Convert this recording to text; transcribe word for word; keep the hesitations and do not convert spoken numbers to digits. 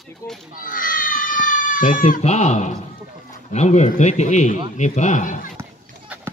Offensive foul. Number twenty-eight, Nipra.